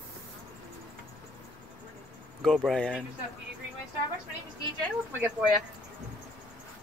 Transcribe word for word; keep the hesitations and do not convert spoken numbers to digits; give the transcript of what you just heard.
Go, Brian. South Media Greenway Starbucks. My name is D J. What can we get for you?